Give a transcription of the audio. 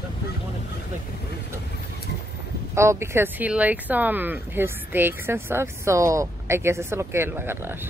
Oh, because he likes his steaks and stuff, so I guess eso es lo que él va a agarrar.